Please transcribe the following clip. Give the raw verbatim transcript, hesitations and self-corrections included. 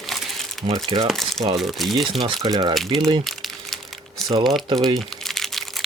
Маркера складувати. Є у нас кольора: білий, салатовий.